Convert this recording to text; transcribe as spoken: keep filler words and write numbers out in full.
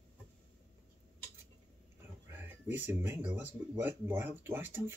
All right, we see mango. What's what? Why? Watch them.